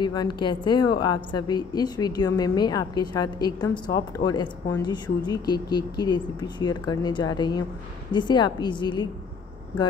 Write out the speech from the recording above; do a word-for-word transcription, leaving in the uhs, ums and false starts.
Everyone, कैसे हो आप सभी। इस वीडियो में मैं आपके साथ एकदम सॉफ्ट और स्पॉन्जी सूजी के केक की रेसिपी शेयर करने जा रही हूँ, जिसे आप इजीली घर।